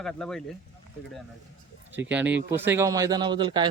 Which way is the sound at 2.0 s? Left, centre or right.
Centre.